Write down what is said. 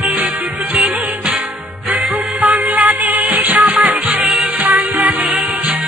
জেলে। প্রথম বাংলাদেশ আমার শেষ বাংলাদেশ।